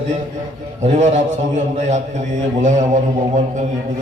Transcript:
ફરીવાર આપ સૌએ અમને યાદ કરી, એ બોલાવી, અમારું બહુમાન કર્યું એ બદલ.